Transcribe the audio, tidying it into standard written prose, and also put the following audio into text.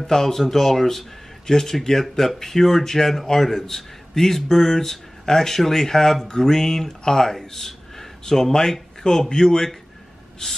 $10,000 just to get the pure gen Ardens. These birds actually have green eyes. So Michael Bewick